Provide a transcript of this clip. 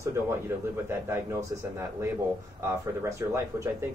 Don't want you to live with that diagnosis and that label for the rest of your life, which I think